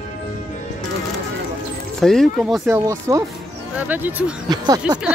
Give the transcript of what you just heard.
Ça y est, vous commencez à avoir soif? Pas du tout. Jusque là.